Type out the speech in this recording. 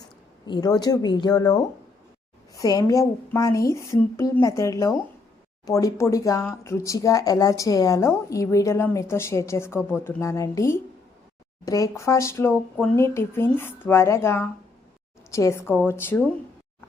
ఈరోజు వీడియోలో సేమియా ఉప్మాని సింపుల్ మెథడ్లో పొడి పొడిగా రుచిగా ఎలా చేయాలో ఈ వీడియోలో మీతో షేర్ చేసుకోబోతున్నానండి. బ్రేక్ఫాస్ట్లో కొన్ని టిఫిన్స్ త్వరగా చేసుకోవచ్చు.